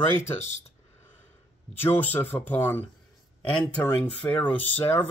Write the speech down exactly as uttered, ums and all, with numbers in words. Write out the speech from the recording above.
Greatest. Joseph, upon entering Pharaoh's service,